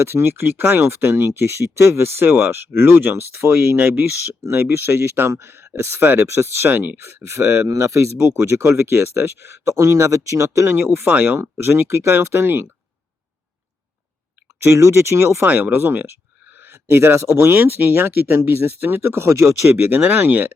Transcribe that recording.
Nie klikają w ten link, jeśli ty wysyłasz ludziom z twojej najbliższej gdzieś tam sfery, przestrzeni, na Facebooku, gdziekolwiek jesteś, to oni nawet ci na tyle nie ufają, że nie klikają w ten link. Czyli ludzie ci nie ufają, rozumiesz? I teraz obojętnie jaki ten biznes, to nie tylko chodzi o ciebie, generalnie.